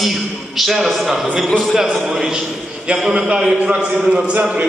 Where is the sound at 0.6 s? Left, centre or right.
Centre.